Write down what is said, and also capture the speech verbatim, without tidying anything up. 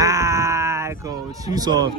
Ah, coach, too soft.